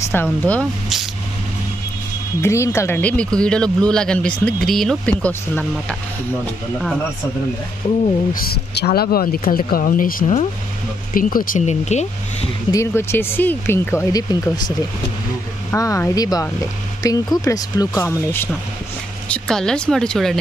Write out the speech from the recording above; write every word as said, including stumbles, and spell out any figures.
వస్తా ఉందో. Green colour అండి. మీకు వీడియోలో బ్లూ లాగా కనిపిస్తుంది, గ్రీన్ పింక్ వస్తుంది అనమాట. ಇದು ನೋಡಿ, ಇದೆಲ್ಲ ಕಲರ್ಸ್ ಅದರಲ್ಲೇ. ఓ, చాలా బాగుంది colour combination. Pink వచ్చింది దీనికి. దీనికి వచ్చేసి పింక్, ఇది పింక్ వస్తుంది. ఆ, ఇది బాగుంది, pink plus blue combination. Colours మటు చూడండి.